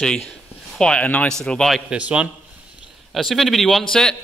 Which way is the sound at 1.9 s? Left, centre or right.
Right.